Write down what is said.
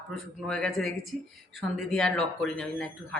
পুরো শুকনো হয়ে গেছে দেখেছি। সন্ধে দিয়ে আর লক করি না, ওই না একটু।